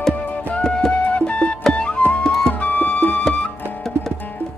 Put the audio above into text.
(no speech)